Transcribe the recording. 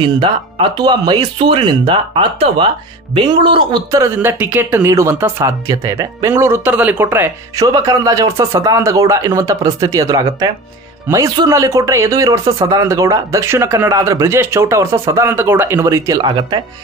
ಅಥವಾ ಮೈಸೂರಿನಿಂದ ಅಥವಾ ಬೆಂಗಳೂರು ಉತ್ತರದಿಂದ ಟಿಕೆಟ್ ನೀಡುವಂತ ಸಾಧ್ಯತೆ ಇದೆ. ಬೆಂಗಳೂರು ಉತ್ತರದಲ್ಲಿ ಕೊಟ್ಟರೆ ಶೋಭಾ ಕರಂದ್ಲಾಜೆ ವರ್ಸಸ್ ಸದಾನಂದ ಗೌಡ ಎನ್ನುವಂಥ ಪರಿಸ್ಥಿತಿ ಎದುರಾಗುತ್ತೆ. ಮೈಸೂರಿನಲ್ಲಿ ಕೊಟ್ಟರೆ ಯದುವೀರ್ ವರ್ಸಸ್ ಸದಾನಂದ ಗೌಡ, ದಕ್ಷಿಣ ಕನ್ನಡ ಆದರೆ ಬ್ರಿಜೇಶ್ ಚೌಟ ವರ್ಸಸ್ ಸದಾನಂದ ಗೌಡ ಎನ್ನುವ ರೀತಿಯಲ್ಲಿ ಆಗುತ್ತೆ.